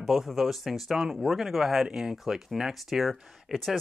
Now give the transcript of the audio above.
Both of those things done, we're going to go ahead and click next here. It says